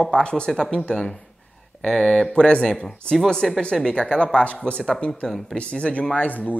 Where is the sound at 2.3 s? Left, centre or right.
Left.